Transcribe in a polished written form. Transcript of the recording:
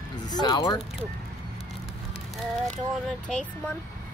Is it sour? Do you want to taste one?